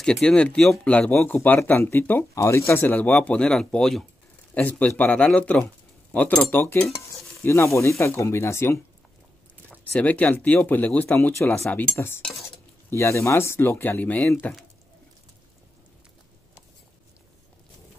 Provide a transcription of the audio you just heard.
Que tiene el tío las voy a ocupar tantito. Ahorita se las voy a poner al pollo. Es pues para darle otro toque y una bonita combinación. Se ve que al tío pues le gustan mucho las habitas y además lo que alimenta.